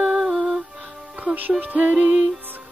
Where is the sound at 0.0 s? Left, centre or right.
Centre.